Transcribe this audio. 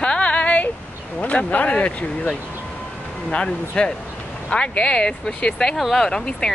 Hi. One of them nodded at you. He's like, he nodded his head. I guess, but shit, say hello. Don't be staring.